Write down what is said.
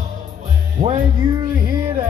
When you hear